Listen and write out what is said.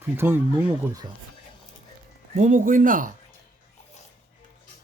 핑통이 뭐 먹고 있어? 뭐 먹고 있나?